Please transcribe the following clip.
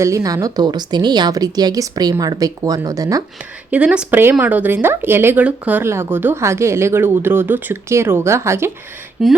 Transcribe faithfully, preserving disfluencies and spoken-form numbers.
ನಾನು ತೋರಿಸ್ತೀನಿ ಯಾವ ರೀತಿಯಾಗಿ ಸ್ಪ್ರೇ ಮಾಡಬೇಕು ಅನ್ನೋದನ್ನು. ಇದನ್ನು ಸ್ಪ್ರೇ ಮಾಡೋದ್ರಿಂದ ಎಲೆಗಳು ಕರ್ಲ್ ಆಗೋದು, ಹಾಗೆ ಎಲೆಗಳು ಉದುರೋದು, ಚುಕ್ಕೆ ರೋಗ, ಹಾಗೆ ಇನ್ನೂ.